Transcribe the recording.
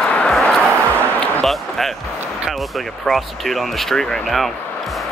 But hey, I kind of look like a prostitute on the street right now.